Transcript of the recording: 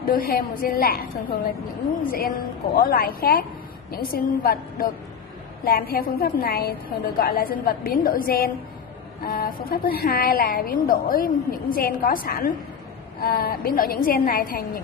Đưa thêm một gen lạ, thường thường là những gen của loài khác. Những sinh vật được làm theo phương pháp này thường được gọi là sinh vật biến đổi gen. Phương pháp thứ hai là biến đổi những gen có sẵn, biến đổi những gen này thành những.